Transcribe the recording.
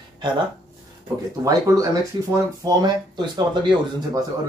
है ना। ओके, तो y equal to mx की फॉर्म है, तो इसका मतलब ये ओरिजिन से पास है, और।